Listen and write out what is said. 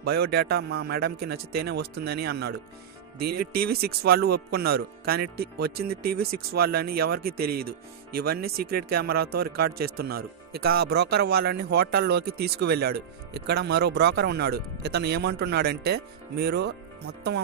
Biodata మా మేడంకి నచ్చితేనే వస్తుందని అన్నాడు. దీనికి TV6 వాళ్ళు ఒప్పుకున్నారు. కానీ వచ్చింది TV6 వాళ్ళు అని ఎవరికీ తెలియదు. ఇవన్నీ సీక్రెట్ కెమెరాతో రికార్డ్ చేస్తున్నారు. ఇక ఆ బ్రోకర్ వాళ్ళని హోటల్లోకి తీసుకువెళ్ళాడు. ఇక్కడ మరో బ్రోకర్ ఉన్నాడు. ఇతను ఏమంటున్నాడంటే, మీరు మొత్తం